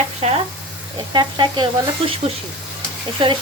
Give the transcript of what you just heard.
ফ্যাপসা কেউ বলে ফুসফুসি। এই সরিষা।